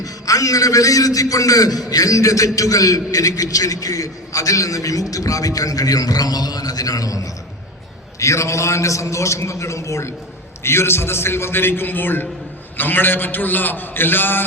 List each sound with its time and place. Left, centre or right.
0.0 s a man's voice: left
8.2 s a man's voice: left